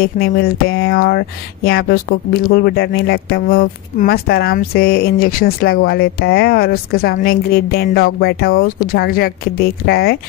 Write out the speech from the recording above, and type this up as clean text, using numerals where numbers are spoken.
देखने मिलते हैं और यहाँ पे उसको बिल्कुल भी डर नहीं लगता, वो मस्त आराम से इंजेक्शन्स लगवा लेता है। और उसके सामने great Dane dog बैठा हुआ उसको झाँक झाँक के देख रहा है।